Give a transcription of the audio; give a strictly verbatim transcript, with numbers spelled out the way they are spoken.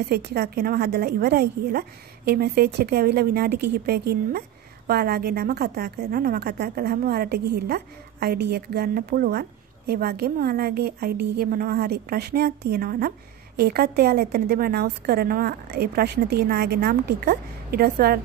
Message එකක් එනවා හදලා ඉවරයි කියලා. ඒ මැසේජ් එක ඇවිල්ලා විනාඩි කිහිපයකින්ම ඔයාලාගේ නම කතා කරනවා. නම කතා කළාම ඔයාලට ගිහිල්ලා I D එක ගන්න පුළුවන්. ඒ වගේම ඔයාලගේ I D එකේ මොනවා හරි ප්‍රශ්නයක් තියෙනවා නම් ඒකත් එයාලා එතනදිම ඇනවුන්ස් කරනවා ඒ ප්‍රශ්න තියෙන අයගේ නම් ටික. ඊට පස්සේ ඔයාලට.